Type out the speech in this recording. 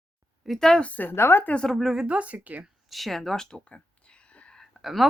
Вітаю всіх! Давайте я зроблю відосики, ще два штуки. Мабуть,